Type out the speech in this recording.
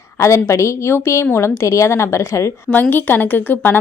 அதன்படி UPI மூலம் தெரியாத நபர்கள் வங்கி கணக்குக்கு பணம்.